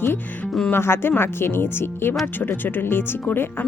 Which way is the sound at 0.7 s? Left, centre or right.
Left.